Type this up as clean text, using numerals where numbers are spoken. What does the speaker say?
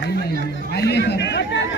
आइए सर।